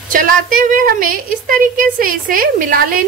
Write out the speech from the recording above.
चलाते हुए हमें इस तरीके से इसे मिला लेना।